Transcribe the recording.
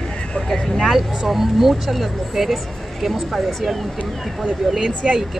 Porque al final son muchas las mujeres que hemos padecido algún tipo de violencia y que